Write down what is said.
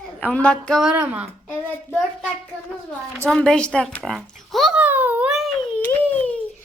10 dakika var ama. Evet, 4 dakikamız var. Son 5 dakika. Ho.